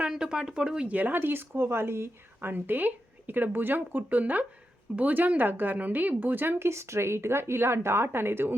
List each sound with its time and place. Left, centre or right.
0.0 s speech: centre
0.9 s speech: right